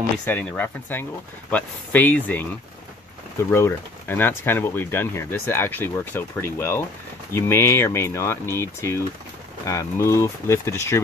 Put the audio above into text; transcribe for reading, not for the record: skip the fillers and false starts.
Only setting the reference angle, but phasing the rotor. And that's kind of what we've done here. This actually works out pretty well. You may or may not need to lift the distributor.